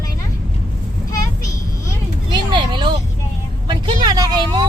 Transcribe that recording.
อะไรนะ แค่สี วิ่งเหนื่อยไหมลูก มันขึ้นมาในไอโม